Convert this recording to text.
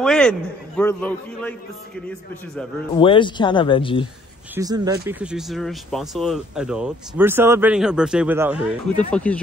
Win! We're low-key like the skinniest bitches ever. Where's Kiana Benji? She's in bed because she's a responsible adult. We're celebrating her birthday without her. Who the fuck is